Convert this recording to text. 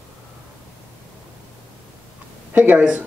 Hey guys,